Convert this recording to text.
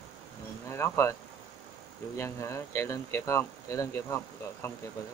Mình góc rồi. Dụ dân hả? Chạy lên kịp không? Chạy lên kịp không? Rồi không kịp rồi.